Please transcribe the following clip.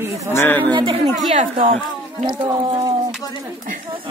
Ναι, είναι μια τεχνική αυτό. Με το...